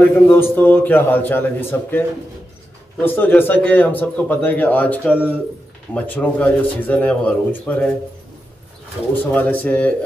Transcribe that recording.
दोस्तों, क्या हाल चाल है जी सबके। दोस्तों, जैसा कि हम सबको पता है कि आजकल मच्छरों का जो सीज़न है वो अरूज पर है, तो उस हवाले से।